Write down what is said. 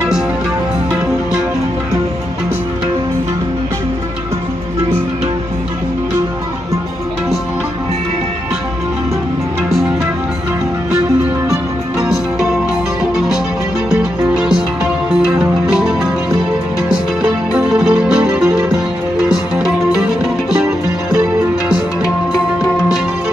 (no speech)